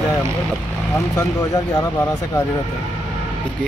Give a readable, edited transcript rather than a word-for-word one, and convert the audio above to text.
हम सन 2011-12 से कार्यरत हैं।